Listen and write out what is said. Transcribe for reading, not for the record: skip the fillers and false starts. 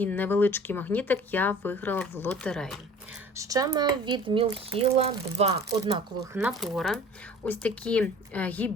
Невеличкий магнітик я виграла в лотерею. Ще маю від Мілхіла два однакових набори. Ось такі.